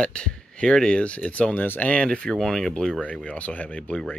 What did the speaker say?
But here it is. It's on this. And if you're wanting a Blu-ray, we also have a Blu-ray.